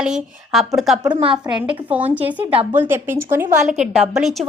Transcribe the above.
అప్పటికప్పుడు మా ఫ్రెండ్కి ఫోన్ చేసి డబ్బులు తెప్పించుకొని వాళ్ళకి డబ్బులు ఇచ్చి.